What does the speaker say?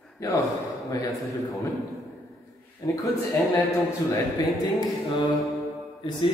Ja, mal herzlich willkommen. Eine kurze Einleitung zu Light Painting. Es